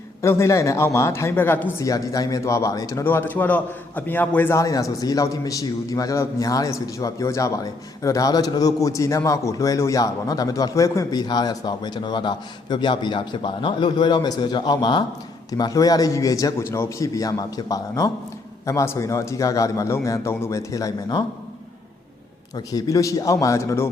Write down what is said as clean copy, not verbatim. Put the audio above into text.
အဲ့လိုနှိပ်လိုက်ရင်လည်းအောက်မှာထိုင်းဘက်ကသူ့ဈေးကဒီတိုင်းပဲသွားပါတယ်ကျွန်တော်တို့ကတချို့ကတော့အပြင်ကပွဲစားနေတာဆိုဈေးလောက်ကြီးမရှိဘူး။ဒီမှာကျတော့များတယ်ဆိုတချို့ကပြောကြပါတယ်အဲ့တော့ဒါကတော့ကျွန်တော်တို့ကိုကြည်နဲ့မှကိုလွှဲလို့ရပါပေါ့နော်ဒါပေမဲ့သူကလွှဲခွင့်ပေးထားတယ်ဆိုတာပဲကျွန်တော်တို့ကဒါပြောပြပေးတာဖြစ်ပါတယ်နော်အဲ့လိုလွှဲတော့မယ်ဆိုရင်ကျွန်တော်အောက်မှာဒီမှာလွှဲရတဲ့ရည်ရွယ်ချက်ကိုကျွန်တော်တို့ဖြည့်ပေးရမှာဖြစ်ပါတယ်နော်အဲ့မှာဆိုရင်တော့အဓိကကဒီမှာလုပ်ငန်း3လို့ပဲထည့်လိုက်မယ်နော်။ Okay ပြီးလို့ရှိအောက်မှာကျွန်တော်တို့